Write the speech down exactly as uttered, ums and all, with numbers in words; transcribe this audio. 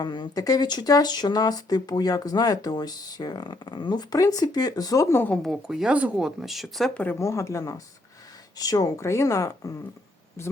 Таке відчуття, що нас, типу, як, знаєте, ось, е, ну, в принципі, з одного боку, я згодна, що це перемога для нас. Що Україна м,